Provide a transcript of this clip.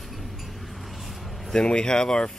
Then we have our